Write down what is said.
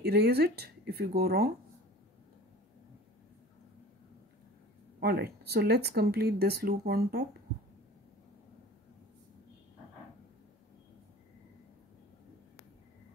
Erase it if you go wrong. Alright, so let's complete this loop on top.